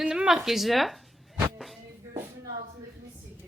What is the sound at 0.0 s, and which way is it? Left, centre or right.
Speech, centre.